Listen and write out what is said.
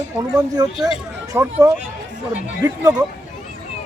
হনুমানজি হচ্ছে সর্ব বিঘ্ন।